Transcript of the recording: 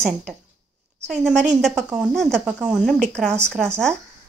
Centre. So இந்த மாதிரி இந்த பக்கம் ஒன்று, அந்த பக்கம் ஒன்று, இப்படி கிராஸ் கிராஸாக.